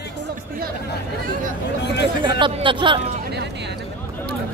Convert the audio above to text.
Tagsa.